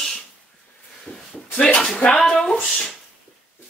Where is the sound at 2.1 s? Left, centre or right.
Centre.